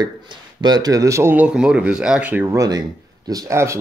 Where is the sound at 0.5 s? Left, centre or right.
Right.